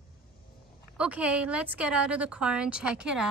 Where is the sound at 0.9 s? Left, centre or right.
Centre.